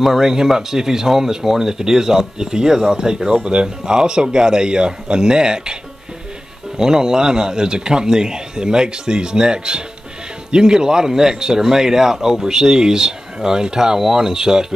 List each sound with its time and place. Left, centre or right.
0.0 s speech: centre
6.8 s speech: right